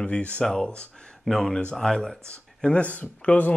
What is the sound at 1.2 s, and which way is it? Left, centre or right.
Speech, centre.